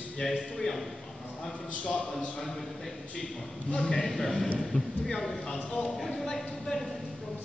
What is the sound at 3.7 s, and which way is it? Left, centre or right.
Speech, left.